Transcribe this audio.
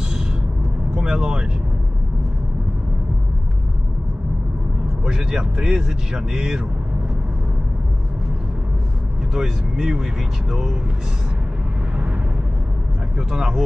Como é longe. Hoje é dia 13 de janeiro de 2022. Aqui eu tô na rua.